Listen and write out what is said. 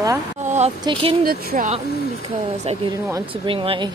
Oh, I've taken the tram because I didn't want to bring my